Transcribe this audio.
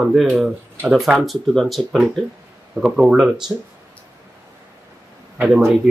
வந்து அதை fan சுற்றுதான்னு check பண்ணிவிட்டு அதுக்கப்புறம் உள்ளே வச்சு அதே மாதிரி.